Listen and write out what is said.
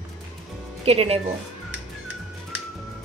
কেটে নেব।